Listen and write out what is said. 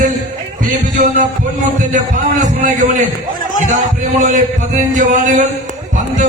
P Biju എന്ന പൊന്മുത്തിന്റെ പാവന സ്മരണയ്ക്ക് മുന്നിൽ ഇതാ പ്രിയമുള്ളവരെ 15 വാർഡുകൾ.